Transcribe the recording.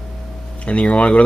And then you're going to want to go to